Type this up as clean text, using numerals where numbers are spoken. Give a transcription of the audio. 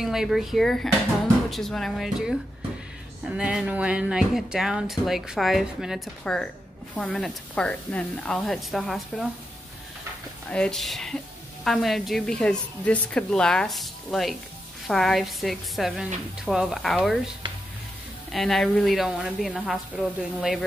Labor here at home, which is what I'm going to do. And then when I get down to like 5 minutes apart, 4 minutes apart, then I'll head to the hospital, which I'm going to do because this could last like 5, 6, 7, 12 hours. And I really don't want to be in the hospital doing labor.